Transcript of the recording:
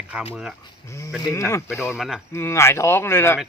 คามืออะไปดิ้นนะไปโดนมันอ่ะ หงายท้องเลยแหละ มันไม่